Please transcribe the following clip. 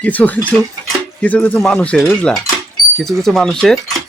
কিছু কিছু মানুষের, বুঝলা, কিছু কিছু মানুষের।